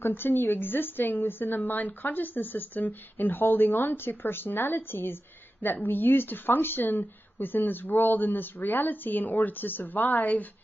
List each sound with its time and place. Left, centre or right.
0.0 s a woman's voice: left